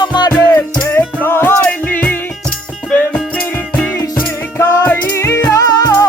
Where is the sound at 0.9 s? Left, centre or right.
Left.